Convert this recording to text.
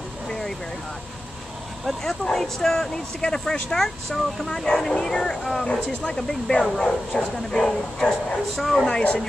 Very, very hot. But Ethel needs to get a fresh start, so come on down and meet her. She's like a big bear rug. She's going to be just so nice in